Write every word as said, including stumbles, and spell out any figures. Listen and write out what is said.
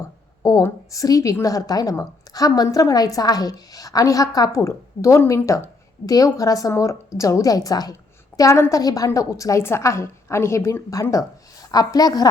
ओम श्री विघ्नहर्ताय नमः हा मंत्र म्हणायचा आहे आणि हा कापूर दोन मिनटं देवघरासमोर जळू द्यायचा आहे. त्यानंतर हे भांडं उचलायचं आहे आणि हे भांडं आपल्या घरात.